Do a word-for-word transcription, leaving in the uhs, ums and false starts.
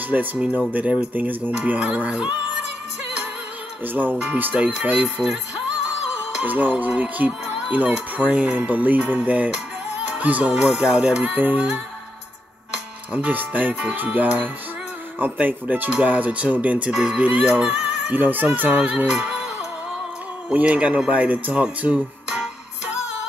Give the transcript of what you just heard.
Lets me know that everything is gonna be all right. As long as we stay faithful, as long as we keep, you know, praying, believing that he's gonna work out everything. I'm just thankful, you guys. I'm thankful that you guys are tuned into this video. You know, sometimes when, when you ain't got nobody to talk to,